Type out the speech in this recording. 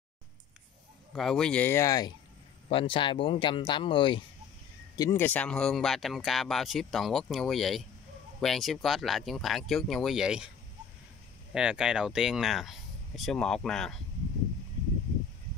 Rồi quý vị ơi, bonsai 480, 9 cây sam hương 300k bao ship toàn quốc nha quý vị. Quen ship code lại chuyển khoản trước nha quý vị. Đây là cây đầu tiên nè, số 1 nè.